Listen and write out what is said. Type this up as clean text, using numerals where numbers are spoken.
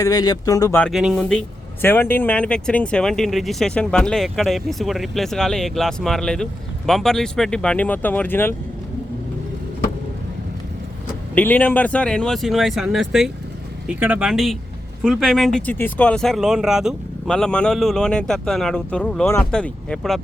5,000 చెప్తుండు, బార్గెనింగ్ ఉంది. 17 manufacturing, 17 registration. బండ్లే ఎక్కడ ఏ పీస్ కూడా రిప్లేస్ కాలే, ఏ గ్లాస్ మారలేదు. బంపర్ లిస్ట్ పెట్టి బండి మొత్తం original. Delhi number sir, NOC, invoice అన్నీ వస్తాయి. ఇక్కడ బండి ఫుల్ పేమెంట్ ఇచ్చి తీసుకోవాలి సార్, లోన్ రాదు. మళ్ళీ మనోళ్ళు లోన్ ఎంత వస్తుంది అని అడుగుతారు. లోన్ వస్తుంది, ఎప్పుడు.